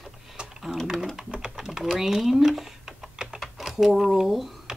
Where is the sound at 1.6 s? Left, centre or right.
Centre.